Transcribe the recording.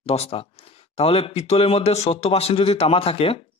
দস্তা। তাহলে পিতলের মধ্যে 70% যদি তামা থাকে।